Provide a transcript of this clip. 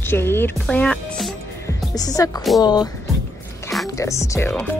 Jade plants. This is a cool cactus too.